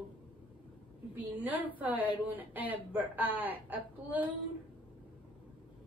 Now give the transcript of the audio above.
Be notified whenever I upload.